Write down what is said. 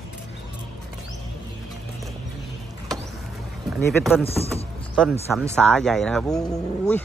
อันนี้เป็นต้นสำสาใหญ่นะครับ อุ้ย